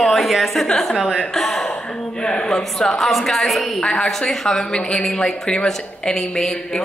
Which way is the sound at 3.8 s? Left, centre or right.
Centre.